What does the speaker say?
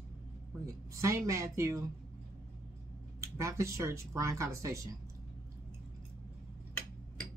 St. Matthew Baptist Church, Bryan College Station.